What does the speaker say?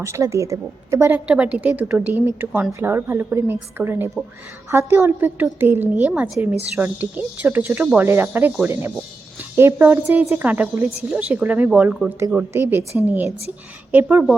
মশলা দিয়ে দেবো। এবার একটা বাটিতে দুটো ডিম, একটু কর্নফ্লাওয়ার ভালো করে মিক্স করে নেব। হাতে অল্প একটু তেল নিয়ে মাছের মিশ্রণটিকে ছোট ছোট বলের আকারে গড়ে নেব। এই পর্যায়ে যে কাঁটাগুলি ছিল সেগুলো আমি বল করতে করতেই বেছে নিয়েছি। এরপর।